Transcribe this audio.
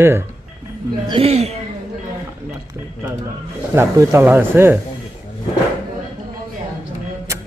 Lam pw tau lawm xwb.